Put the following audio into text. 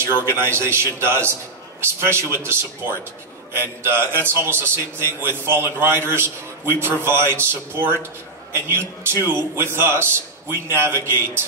Your organization does, especially with the support. And that's almost the same thing with Fallen Riders. We provide support, and you too, with us, we navigate.